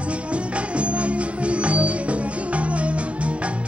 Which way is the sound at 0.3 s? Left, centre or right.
Right.